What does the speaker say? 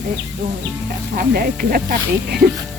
เอ๊ะดูถามเดี๋ยวไอ้เกลือตัดอีก